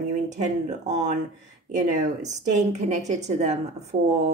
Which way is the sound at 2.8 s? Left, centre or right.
Right.